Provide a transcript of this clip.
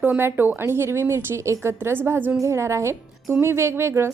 Tomato आणि हिरवी मिरची एकत्रच भाजून घेणार आहे. तुम्ही वेगवेगळं.